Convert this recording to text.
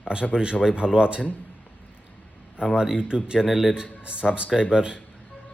আশা করি সবাই ভালো আছেন। আমার ইউটিউব চ্যানেলের সাবস্ক্রাইবার।